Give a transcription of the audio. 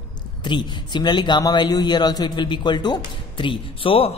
3. Similarly, gamma value here also it will be equal to 3. So